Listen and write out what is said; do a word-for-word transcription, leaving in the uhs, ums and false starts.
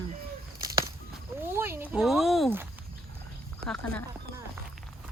อุ้ยนี่พี่ โอ้ น้อง คักขนาด ขนาด